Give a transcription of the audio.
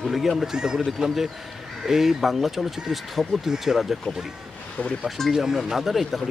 ভুলে গিয়ে আমরা চিন্তা করে দেখলাম যে এই বাংলা চলচ্চিত্রের স্থপতি হচ্ছে রাজ্জাক কবরী। কবরীর পাশে যদি আমরা না দাঁড়াই তাহলে।